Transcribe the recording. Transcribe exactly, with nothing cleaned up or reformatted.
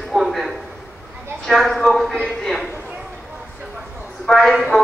Секунды. Час блок впереди. Сбавить.